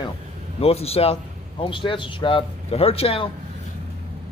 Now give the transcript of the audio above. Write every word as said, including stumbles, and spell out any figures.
North and South Homestead, subscribe to her channel.